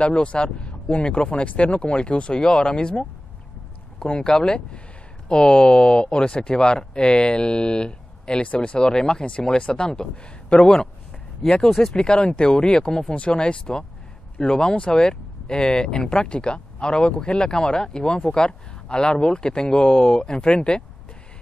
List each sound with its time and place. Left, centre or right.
0.0 s speech: left; by 12.0 s centre
12.0 s speech: centre